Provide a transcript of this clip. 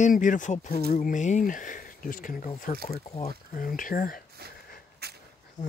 In beautiful Peru, Maine. Just gonna go for a quick walk around here.